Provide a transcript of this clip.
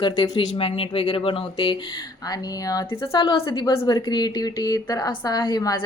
करते, fridge magnet वगैरे बनवते आणि तिचं चालू असतं दिवसभर क्रिएटिव्हिटी. तर असा आहे माझा.